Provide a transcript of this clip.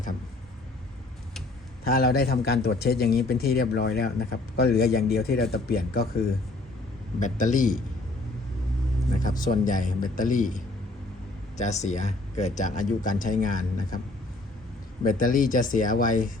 ครับ ถ้าเราได้ทำการตรวจเช็คอย่างนี้เป็นที่เรียบร้อยแล้วนะครับ ก็เหลืออย่างเดียวที่เราจะเปลี่ยนก็คือแบตเตอรี่นะครับ ส่วนใหญ่แบตเตอรี่จะเสียเกิดจากอายุการใช้งานนะครับ แบตเตอรี่จะเสียไว